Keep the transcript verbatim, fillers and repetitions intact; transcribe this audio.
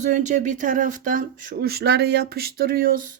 Önce bir taraftan şu uçları yapıştırıyoruz.